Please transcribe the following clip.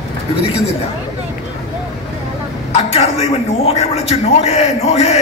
വിവരിക്കുന്നില്ല. അക്കാലത്ത് ദൈവം നോഹയെ വിളിച്ചു, നോഹേ നോഹേ.